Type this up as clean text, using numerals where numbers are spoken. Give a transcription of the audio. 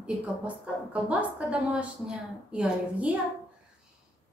И колбаска домашняя, и оливье.